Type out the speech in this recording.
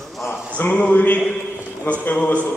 А за минулий рік у нас з'явилося.